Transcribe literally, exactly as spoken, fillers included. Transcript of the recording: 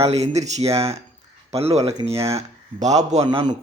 காலைல எந்திரிச்சியா, பல்லு விளக்குனியா, பாபு அண்ணான்னு.